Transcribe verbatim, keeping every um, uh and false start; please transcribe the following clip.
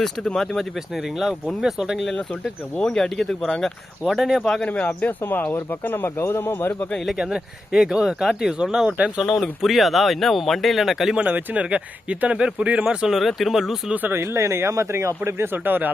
இஷ்டத்துக்கு மாற்றி மாற்றி பேசுனுறீங்களா, உண்மையாக சொல்கிறீங்களா இல்லைன்னு சொல்லிட்டு ஓங்கி அடிக்கிறதுக்கு போகிறாங்க. உடனே பார்க்கணுமே அப்படியே சும்மா ஒரு பக்கம் நம்ம கௌதமா, மறுபக்கம் இலக்கிய அந்த ஏ கௌ கார்த்தி சொன்னா ஒரு டைம் சொன்னா உனக்கு புரியாதா என்ன, உன் மண்டையில் என்ன களிமண்ணை வச்சுன்னு இருக்க, இத்தனை பேர் புரியுற மாதிரி சொல்லுங்க, திரும்ப லூஸ் லூஸ் இல்லை என்னை ஏமாத்துறீங்க அப்படி இப்படின்னு சொல்லிட்டு அவர்.